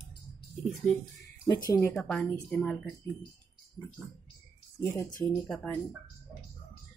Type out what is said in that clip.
इसमें मैं छेने का पानी इस्तेमाल करती हूँ। देखिए, ये है छेने का पानी।